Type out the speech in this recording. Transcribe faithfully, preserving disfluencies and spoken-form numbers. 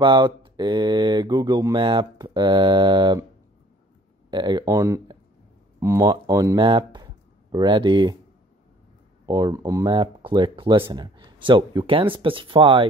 About uh, Google Map uh, uh, on on map ready or on map click listener. So you can specify.